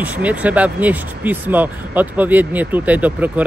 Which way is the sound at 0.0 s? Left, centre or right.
Centre.